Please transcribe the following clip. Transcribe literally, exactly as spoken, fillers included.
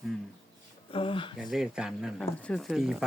อืม อย่าได้การนั่น ค่ะซื่อๆ ตี